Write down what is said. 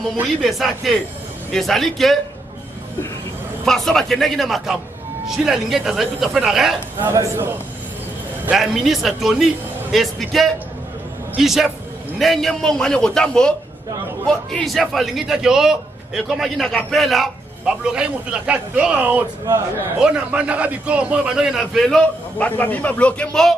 Moyibi eza te, ezali ke façon bakendaki na makambo. Jules Alingete azali tout à fait na raison ya ministre Tony expliqué IGF ndenge mbongo wana ekotambo, po IGF alingi te ke o ekomaki na kapela, bablokaki motu na kati toyoka yango ti o na mbandaka bikoro moko bandoki na velo, bato babimi babloke.